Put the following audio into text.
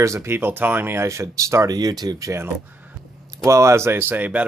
Of people telling me I should start a YouTube channel. Well, as they say, better.